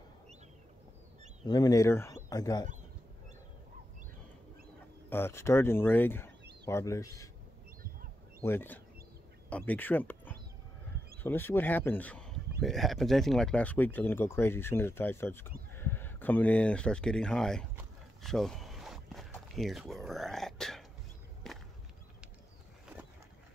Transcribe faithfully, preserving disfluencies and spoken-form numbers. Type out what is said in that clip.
Eliminator, I got a sturgeon rig, barbless, with a big shrimp. So let's see what happens. If it happens anything like last week, they're gonna go crazy as soon as the tide starts com- coming in and starts getting high. So here's where we're at.